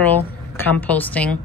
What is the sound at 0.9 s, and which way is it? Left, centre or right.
Speech, centre.